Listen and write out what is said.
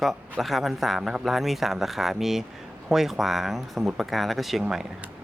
ก็ราคา1,300นะครับ ร้านมี 3 สาขา มีห้วยขวาง สมุทรปราการแล้วก็เชียงใหม่นะครับ